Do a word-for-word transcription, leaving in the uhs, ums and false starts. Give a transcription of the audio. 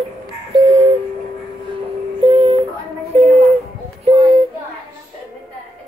Kung ano man yung ginawa ko, Oh my gosh. To admit that.